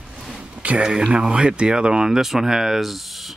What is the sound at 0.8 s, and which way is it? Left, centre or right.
Speech, centre.